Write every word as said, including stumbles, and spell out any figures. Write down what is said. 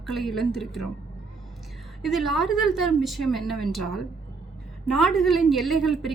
மக்களை இழந்திருக்கிறோம். இதில் ஆறுதல் தரும் விஷயம் என்னவென்றால், நாடுகளின் எல்லைகள்.